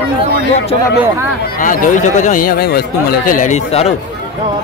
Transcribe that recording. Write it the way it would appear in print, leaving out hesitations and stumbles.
હા, જોઈ શકો છો, અહીંયા કઈ વસ્તુ મળે છે લેડીઝ સારું.